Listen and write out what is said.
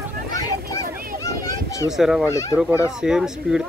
చూసారా, వాళ్ళిద్దరూ కూడా సేమ్ స్పీడ్.